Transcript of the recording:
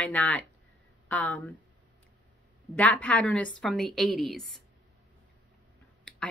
That. That pattern is from the 80s. I